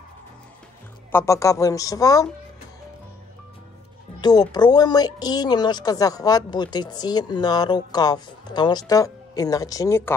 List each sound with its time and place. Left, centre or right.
1.1 s a woman's voice: centre
4.2 s a woman's voice: centre